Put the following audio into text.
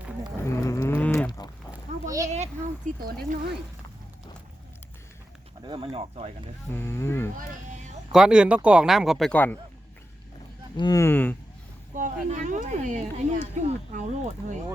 เฮาบ่เฮ็ดเฮาสิโตนเล็กน้อย มาเด้อ มาหยอกซอยกันเด้อ ก่อนอื่นต้องกรอกน้ำเข้าไปก่อน กรอกให้ยังเลย ไอ้นู่นจูบเอาโลดเฮ้ย